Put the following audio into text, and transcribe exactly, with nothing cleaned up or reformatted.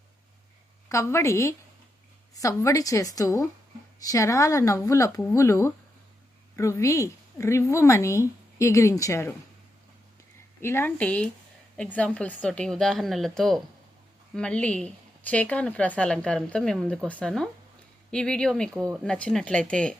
కవ్వడి సవ్వడి చేస్తూ శరాల నవ్వుల పువ్వులు రువ్వి రివ్వుమని ఎగిరించారు. ఇలాంటి ఎగ్జాంపుల్స్ తోటి, ఉదాహరణలతో మళ్ళీ చేకానుప్రాస అలంకారంతో మేము ముందుకు వస్తాను. ఈ వీడియో మీకు నచ్చినట్లయితే.